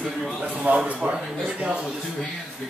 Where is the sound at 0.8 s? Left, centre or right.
Centre.